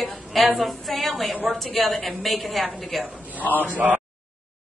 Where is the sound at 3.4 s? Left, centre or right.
Left.